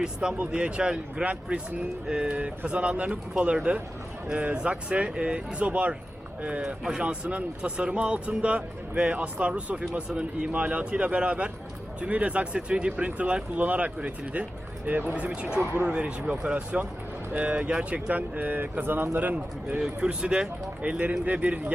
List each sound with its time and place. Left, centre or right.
0.0 s speech: centre
19.8 s speech: centre